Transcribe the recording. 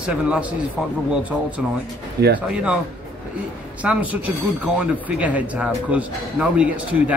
Seven losses, he's fighting for a world title tonight. Yeah. So, you know, Sam's such a good kind of figurehead to have because nobody gets too down.